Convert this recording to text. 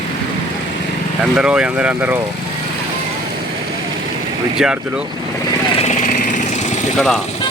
ఎందరో ఎందరెందరో విద్యార్థులు ఇక్కడ.